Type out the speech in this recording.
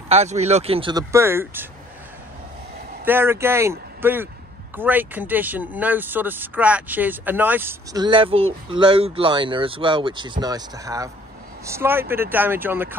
As we look into the boot, there again, boot, great condition, no sort of scratches, a nice level load liner as well, which is nice to have. Slight bit of damage on the